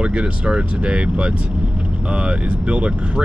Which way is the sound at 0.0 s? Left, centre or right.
Right.